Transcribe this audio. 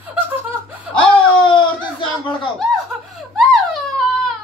और तेजी से आंख भड़काओ।